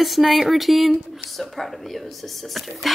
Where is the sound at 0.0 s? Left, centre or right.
Centre.